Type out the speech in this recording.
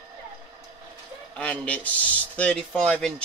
And it's 35 inches.